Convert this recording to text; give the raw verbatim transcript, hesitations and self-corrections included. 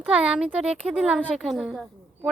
কোথায়? আমি তো রেখে দিলাম সেখানে।